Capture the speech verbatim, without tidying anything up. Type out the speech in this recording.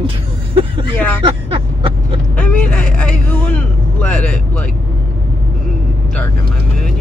Yeah. I mean, I, I wouldn't let it, like, darken my mood.